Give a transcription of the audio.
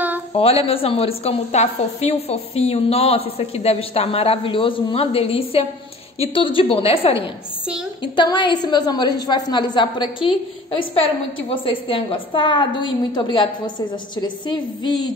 Olha, meus amores, como tá fofinho, fofinho. Nossa, isso aqui deve estar maravilhoso, uma delícia. E tudo de bom, né, Sarinha? Sim. Então é isso, meus amores. A gente vai finalizar por aqui. Eu espero muito que vocês tenham gostado e muito obrigada por vocês assistirem esse vídeo.